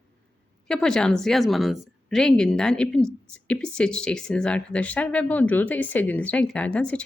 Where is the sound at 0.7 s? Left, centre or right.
Centre.